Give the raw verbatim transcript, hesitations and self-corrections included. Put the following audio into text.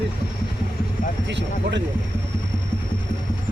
తీసుకో, ఫోటో.